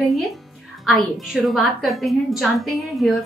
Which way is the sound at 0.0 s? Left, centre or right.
Centre.